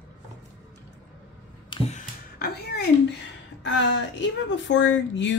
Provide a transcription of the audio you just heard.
I'm hearing, even before you